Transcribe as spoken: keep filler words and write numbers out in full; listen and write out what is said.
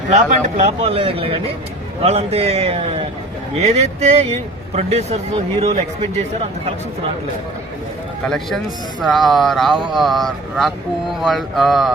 Flop అంటే flop అవ్వలేదు కానీ వాళ్ళంతే ఏదైతే ప్రొడ్యూసర్స్, హీరోలు ఎక్స్పెక్ట్ చేశారో అంత కలెక్షన్స్ రావట్లేదు. కలెక్షన్స్ రా రాకు.